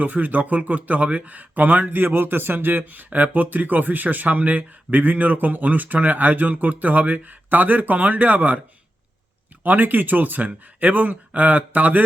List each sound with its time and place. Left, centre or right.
0.0 s speech: right
9.6 s speech: right